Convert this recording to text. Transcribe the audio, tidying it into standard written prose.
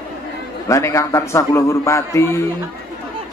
Lan ingkang tansah kula hormati.